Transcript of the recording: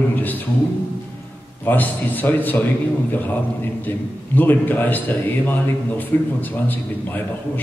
Folgendes tun, was die Zeitzeugen, und wir haben nur im Kreis der ehemaligen noch 25 mit Maybach.